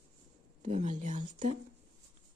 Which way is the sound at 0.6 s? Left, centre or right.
Right.